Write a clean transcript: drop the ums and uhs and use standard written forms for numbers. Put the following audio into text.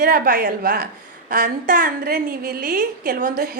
ಮೀರಾಬಾಯಿ ಅಲ್ವಾ ಅಂತ ಅಂದರೆ ನೀವಿಲ್ಲಿ ಕೆಲವೊಂದು.